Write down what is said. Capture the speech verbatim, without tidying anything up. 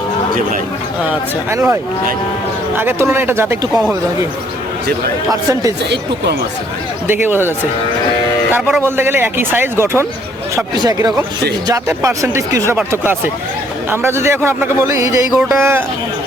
জি ভাই। আচ্ছা আইনুল ভাই, ভাই। আগের তুলনায় এটা যাতে একটু কম হবে তো নাকি? জি ভাই। পার্সেন্টেজ একটু কম আছে ভাই। দেখে বোঝা যাচ্ছে। তারপরে বলতে গেলে একই সাইজ, গঠন সব কিছু একই রকম, জি। যাতে পার্সেন্টেজ কিছুটা পার্থক্য আছে। আমরা যদি এখন আপনাকে বলি যে এই গরুটা।